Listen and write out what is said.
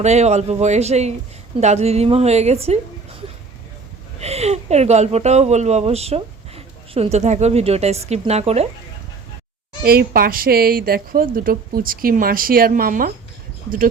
আমরা অল্প বয়সেই দাদু দিদিমা হয়ে গেছি। এর গল্পটাও বলবো অবশ্য, শুনতে থাকো ভিডিওটা স্কিপ না করে। এই পাশেই দেখো দুটো পুচকি মাসি আর মামা, দুটো।